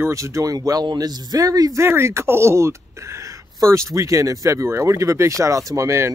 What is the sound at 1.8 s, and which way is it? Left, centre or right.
Speech, right.